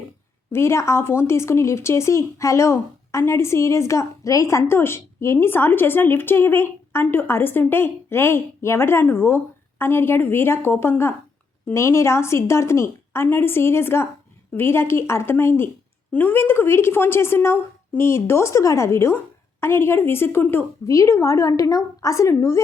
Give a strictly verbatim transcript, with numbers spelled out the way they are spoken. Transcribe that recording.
వీరా ఆ ఫోన్ తీసుకుని లిఫ్ట్ చేసి హలో అన్నాడు సీరియస్గా. రే సంతోష్, ఎన్నిసార్లు చేసినా లిఫ్ట్ చేయవే అంటూ అరుస్తుంటే, రే ఎవడ్రా నువ్వు అని అడిగాడు వీరా కోపంగా. నేనేరా సిద్ధార్థ్ని అన్నాడు సీరియస్గా. వీరాకి అర్థమైంది. నువ్వెందుకు వీడికి ఫోన్ చేస్తున్నావు, నీ దోస్తుగాడా వీడు అని అడిగాడు విసుక్కుంటూ. వీడు వాడు అంటున్నావు, అసలు నువ్వే.